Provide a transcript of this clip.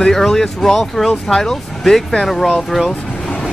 The earliest Raw Thrills titles. Big fan of Raw Thrills.